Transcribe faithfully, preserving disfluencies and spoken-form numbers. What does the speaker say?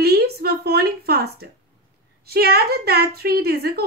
Leaves were falling faster. She added that three days ago.